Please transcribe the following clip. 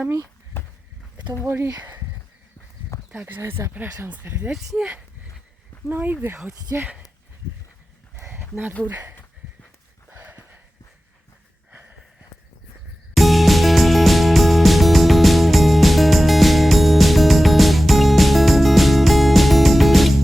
Kto woli. Także zapraszam serdecznie. No i wychodźcie na dwór.